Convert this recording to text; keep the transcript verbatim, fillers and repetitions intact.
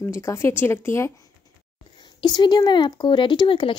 मुझे काफ़ी अच्छी लगती है। इस वीडियो में मैं आपको ready to where collection.